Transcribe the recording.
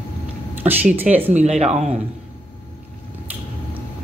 She texted me later on.